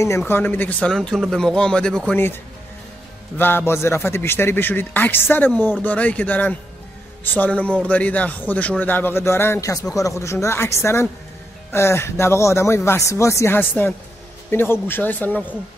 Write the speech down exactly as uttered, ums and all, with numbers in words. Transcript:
این امکان رو می‌ده که سالنتون رو به موقع آماده بکنید و با ظرافت بیشتری بشورید. اکثر مرغدارایی که دارن سالن مرغداری در خودشون رو در واقع دارن، کسب و کار خودشون دارن، اکثرا در واقع آدمای وسواسی هستن. ببینید خب گوشه های سالن هم خوب.